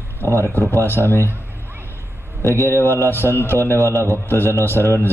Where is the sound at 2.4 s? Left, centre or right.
Left.